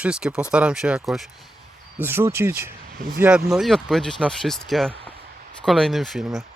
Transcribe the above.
Wszystkie postaram się jakoś zrzucić w jedno i odpowiedzieć na wszystkie w kolejnym filmie.